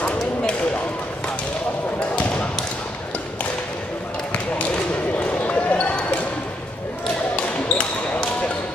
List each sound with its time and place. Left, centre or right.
5.3 s basketball bounce: left
7.3 s basketball bounce: centre